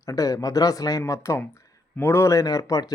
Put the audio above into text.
అంటే మద్రాసు లైన్ మొత్తం మూడో లైన్ ఏర్పాటు.